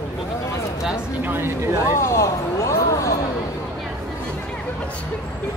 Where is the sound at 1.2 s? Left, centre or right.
Right.